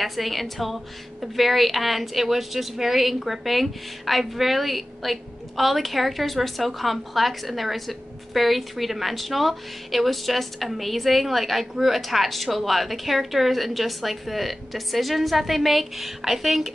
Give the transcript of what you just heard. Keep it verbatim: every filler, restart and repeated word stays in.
Guessing until the very end. It was just very engripping. I really like all the characters were so complex and there was very three-dimensional. It was just amazing. Like, I grew attached to a lot of the characters and just like the decisions that they make. I think